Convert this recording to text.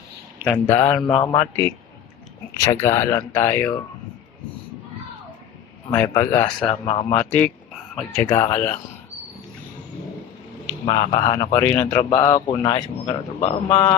Tandaan mga kamatik, tiyaga lang tayo. May pag-asa mga kamatik, magtiyaga ka lang. Makakahanap ka rin ng trabaho kung nais mo maghanap ng trabaho.